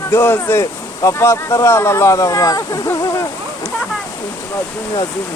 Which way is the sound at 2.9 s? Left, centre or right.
Left.